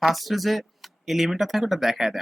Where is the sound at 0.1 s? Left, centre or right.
Centre.